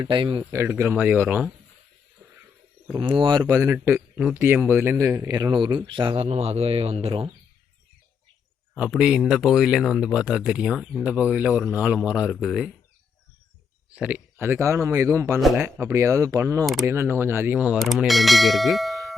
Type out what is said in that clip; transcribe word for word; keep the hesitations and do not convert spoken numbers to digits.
Time எடுக்கிற மாதிரி வரும். ஒரு மூவாறு பதினெட்டு நூற்றி எண்பதுலேருந்து இரநூறு சாதாரணமாக அதுவாகவே வந்துடும். அப்படியே இந்த பகுதியிலேருந்து வந்து பார்த்தா தெரியும், இந்த பகுதியில் ஒரு நாலு மரம் இருக்குது. சரி, அதுக்காக நம்ம எதுவும் பண்ணலை. அப்படி ஏதாவது பண்ணோம் அப்படின்னா இன்னும் கொஞ்சம் அதிகமாக வரும்னு நம்பிக்கை இருக்குது.